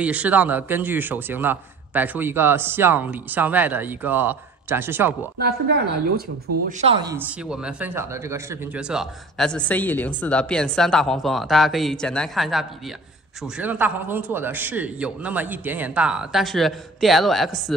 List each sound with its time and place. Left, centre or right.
0.0 s speech: centre
5.4 s a woman's voice: right
6.8 s speech: centre